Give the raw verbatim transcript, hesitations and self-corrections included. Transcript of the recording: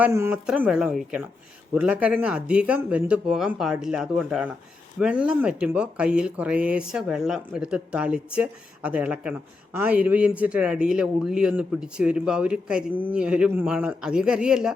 മാത്രം വെള്ളം ഒഴിക്കണം. ഉരുളക്കിഴങ്ങ് അധികം വെന്ത് പോകാൻ പാടില്ല, അതുകൊണ്ടാണ്. വെള്ളം വറ്റുമ്പോൾ കയ്യിൽ കുറേശ്ശെ വെള്ളം എടുത്ത് തളിച്ച് അത് ഇളക്കണം. ആ ഇരുപത്തഞ്ചിന്റെ അടിയിലെ ഉള്ളി ഒന്ന് പിടിച്ച് വരുമ്പോൾ ആ ഒരു കരിഞ്ഞ ഒരു മണം, അധികം കരിയല്ല.